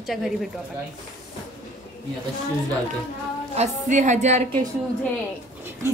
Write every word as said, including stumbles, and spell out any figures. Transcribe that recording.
च्या घरी भेटू आपण. मी आता शूज घालतोय. अस्सी हजार के शूज है.